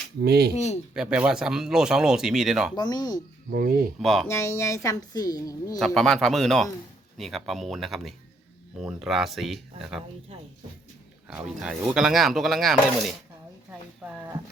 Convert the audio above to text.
มี มี แปลว่า3 โล2 โลสีมีได้เนาะ บ่มี บ่มี บ่ ใหญ่ใหญ่ซ้ำสี่นี่มี สับประมาณฝ่ามือเนาะ อืม นี่ครับปลามูลนะครับนี่ มูลราศีนะครับ ขาวอีไทยโอ้กำลังงามตัวกำลังงามเลยมือนี่ ขาวไทยปลา